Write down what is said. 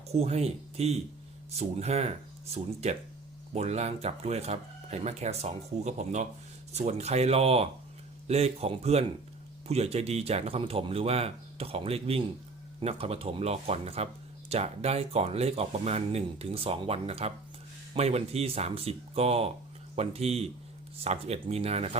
คู่ให้ที่ 05 07 บนล่างกลับด้วยครับให้มาแค่ 2 คู่ครับผมเนาะส่วนใครรอ เลขของเพื่อนผู้ใหญ่ใจดีจากนครปฐมหรือว่าเจ้าของเลขวิ่งนครปฐมรอก่อนนะครับ จะได้ก่อนเลขออกประมาณ 1-2 วันนะครับ ไม่วันที่ 30 ก็วันที่ 31 มีนานะครับ